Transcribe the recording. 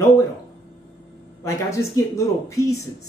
Know it all. Like, I just get little pieces.